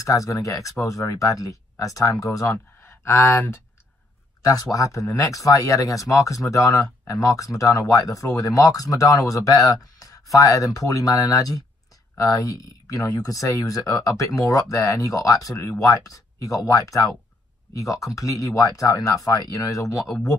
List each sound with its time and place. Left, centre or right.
0.0 s speech: left
2.8 s speech: left
4.4 s speech: left